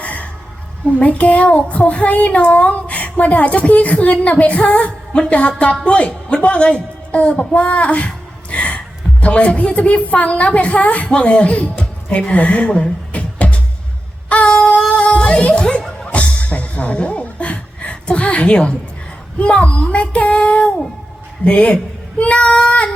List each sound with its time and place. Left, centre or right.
0.0 s music: left
0.9 s a child's voice: left
14.3 s a sound: left
14.8 s music: left
19.4 s a child's voice: left
22.2 s child singing: left